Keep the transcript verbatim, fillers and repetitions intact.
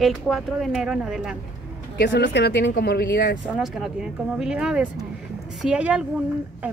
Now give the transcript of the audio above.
El cuatro de enero en adelante. Que son los que no tienen comorbilidades. Son los que no tienen comorbilidades. Si hay algún